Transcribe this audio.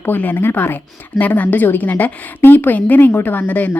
കുഴപ്പമില്ല എന്നിങ്ങനെ പറയും. അന്നേരം നന്ദു ചോദിക്കുന്നുണ്ട്, നീ ഇപ്പോൾ എന്തിനാ ഇങ്ങോട്ട് വന്നത് എന്ന്.